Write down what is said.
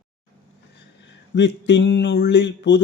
വിത്തിനുള്ളിൽ.